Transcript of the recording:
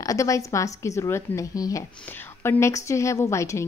Otherwise mask की ज़रूरत नहीं है। और नेक्स्ट जो है वो वाइटनिंग।